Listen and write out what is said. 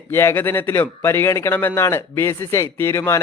ഏകദിനത്തിലും പരിഗണിക്കണമെന്നാണ് BCCI തീരുമാനം.